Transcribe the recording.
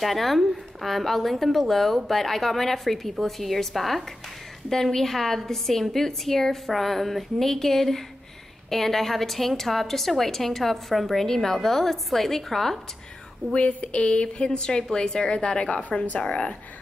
Denim. I'll link them below, but I got mine at Free People a few years back. Then we have the same boots here from NA-KD, and I have a tank top, just a white tank top from Brandy Melville. It's slightly cropped with a pinstripe blazer that I got from Zara.